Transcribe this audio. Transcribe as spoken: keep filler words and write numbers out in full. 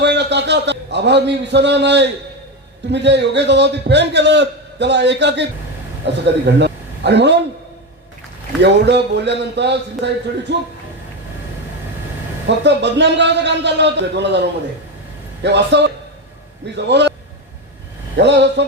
काका, आभार मी विसरणार नाही. तुम्ही जे योगेश दादावरती प्रेम केलं, त्याला एकाकी असं कधी घडलं. आणि म्हणून एवढं बोलल्यानंतर साहेब थोडी चूप, फक्त बदनाम करायचं काम चाललं होतं दोन हजार मध्ये. हे वास्तव आहे. मी जवळ याला.